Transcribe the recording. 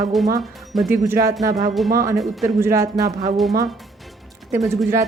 ભાગોમાં, મધ્ય ગુજરાતના ભાગોમાં અને ઉત્તર ગુજરાતના ભાગોમાં તેમજ ગુજરાત.